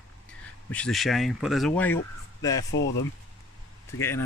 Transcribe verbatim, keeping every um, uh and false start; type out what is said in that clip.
which is a shame. But there's a way up there for them to get in.